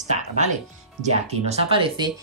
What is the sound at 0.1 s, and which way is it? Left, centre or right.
Speech, centre.